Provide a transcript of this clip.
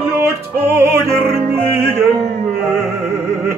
Jag tager mig en mö.